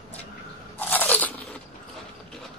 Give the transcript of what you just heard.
(no speech)